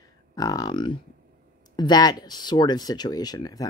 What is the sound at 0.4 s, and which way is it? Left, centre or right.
Speech, centre.